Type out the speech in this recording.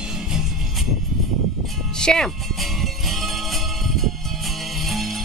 Sham.